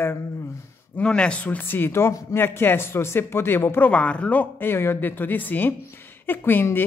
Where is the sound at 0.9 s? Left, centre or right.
Centre.